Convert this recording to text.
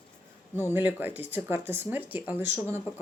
Ну, не лякайтесь, це карта смерті, але що вона показує?